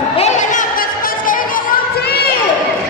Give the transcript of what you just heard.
Oh, wala! Paspas kayo yellow team!